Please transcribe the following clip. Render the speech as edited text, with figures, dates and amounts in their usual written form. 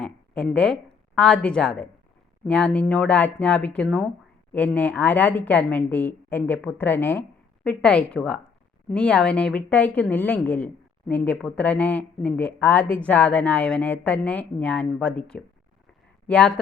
എന്റെ ആദ്യജാതൻ. ഞാൻ നിന്നോട് ആജ്ഞാപിക്കുന്നു, എന്നെ ആരാധിക്കാൻ വേണ്ടി എന്റെ പുത്രനെ വിട്ടയക്കുക. നീ അവനെ വിട്ടയക്കുന്നില്ലെങ്കിൽ നിന്റെ പുത്രനെ, നിന്റെ ആദ്യജാതനായവനെ തന്നെ ഞാൻ വധിക്കും. യാത്ര.